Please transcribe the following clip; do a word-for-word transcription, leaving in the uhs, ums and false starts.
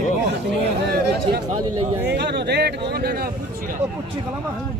खाली ले आए। रेट कौन है ना पूछी। ओ पुच्छी कलामा।